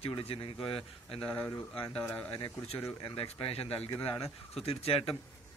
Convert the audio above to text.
വിളിച്ച് നിങ്ങൾക്ക് എന്താ പറയുക, ഒരു എന്താ പറയുക, അതിനെക്കുറിച്ചൊരു എന്താ എക്സ്പ്ലനേഷൻ നൽകുന്നതാണ്. സോ തീർച്ചയായിട്ടും.